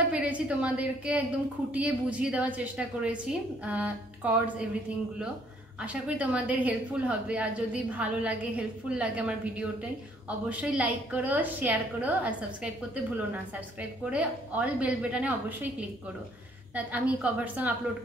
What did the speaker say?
পেরেছি তোমাদেরকে একদম খুঁটিয়ে বুঝিয়ে দেওয়ার চেষ্টা করেছি কর্ডস এভরিথিংগুলো। আশা করি তোমাদের হেল্পফুল হবে। আর যদি ভালো লাগে, হেল্পফুল লাগে আমার ভিডিওটাই, অবশ্যই লাইক করো, শেয়ার করো আর সাবস্ক্রাইব করতে ভুলো না। সাবস্ক্রাইব করে অল বেল বাটনে অবশ্যই ক্লিক করো, আমি cover song upload.